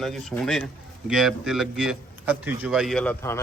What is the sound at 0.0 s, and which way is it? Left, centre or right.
Speech, centre.